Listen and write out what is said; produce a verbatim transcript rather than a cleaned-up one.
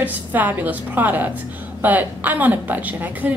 It's fabulous product, but I'm on a budget. I couldn't.